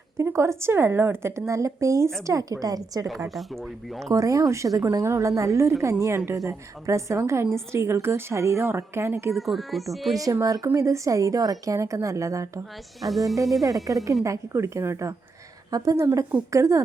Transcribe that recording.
പിന്നെ കുറച്ച് വെള്ളം എടുത്തിട്ട് നല്ല പേസ്റ്റാക്കിയിട്ട് അരച്ചെടുക്കാം കേട്ടോ. കുറേ ഔഷധ ഗുണങ്ങളുള്ള നല്ലൊരു കഞ്ഞിയാണ് കേട്ടോ ഇത്. പ്രസവം കഴിഞ്ഞ സ്ത്രീകൾക്ക് ശരീരം ഉറക്കാനൊക്കെ ഇത് കൊടുക്കും കേട്ടോ. പുരുഷന്മാർക്കും ഇത് ശരീരം ഉറക്കാനൊക്കെ നല്ലതാട്ടോ. അതുകൊണ്ട് തന്നെ ഇത് ഇടയ്ക്കിടയ്ക്ക് ഉണ്ടാക്കി കുടിക്കണം കേട്ടോ. അപ്പം നമ്മുടെ കുക്കർ.